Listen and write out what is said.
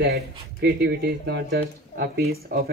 That creativity is not just a piece of